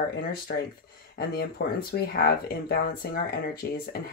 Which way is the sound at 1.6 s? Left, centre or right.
Left.